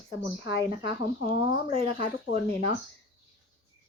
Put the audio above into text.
สมุนไพรนะคะหอมๆเลยนะคะ ทุกคนนี่เนาะ